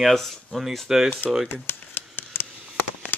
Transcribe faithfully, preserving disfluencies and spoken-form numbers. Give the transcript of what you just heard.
S one these days so I can.